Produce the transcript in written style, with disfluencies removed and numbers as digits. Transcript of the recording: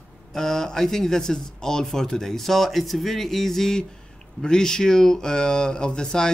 I think this is all for today. So it's a very easy ratio of the size.